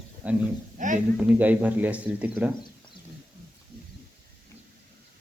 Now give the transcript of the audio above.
आणि ज्यांनी कुणी गाई भरली असेल तिकडं.